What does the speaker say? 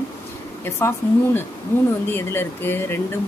F of 3, 3 வந்து எதில் இருக்குது? 2.